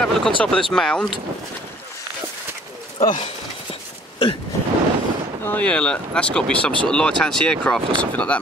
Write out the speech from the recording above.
Have a look on top of this mound. Oh. Oh yeah, look, that's got to be some sort of light anti-aircraft or something like that,